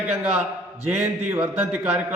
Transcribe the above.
జయంతి వర్ధంతి కార్యక్రమం.